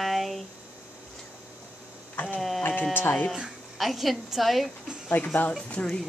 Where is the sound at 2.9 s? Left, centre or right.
Left.